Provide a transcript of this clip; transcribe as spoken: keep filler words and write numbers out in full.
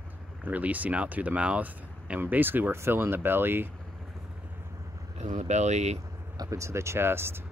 and releasing out through the mouth. And basically we're filling the belly, filling the belly up into the chest.